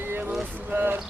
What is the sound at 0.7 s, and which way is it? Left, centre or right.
Speech, right.